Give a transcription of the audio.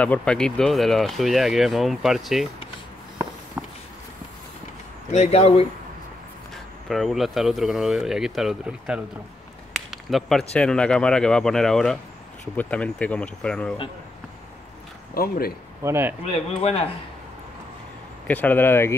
Por Paquito, de la suya, aquí vemos un parche. De Kawi. Por algún lado está el otro que no lo veo, y aquí está el otro. Aquí está el otro. Dos parches en una cámara que va a poner ahora, supuestamente como si fuera nueva. Hombre. Buenas. Hombre, muy buenas. ¿Qué saldrá de aquí?